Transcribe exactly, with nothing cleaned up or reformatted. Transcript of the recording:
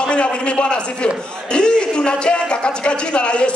Amina, with me? Bwana asifiwe. Hii tunajenga katika jina la Yesu.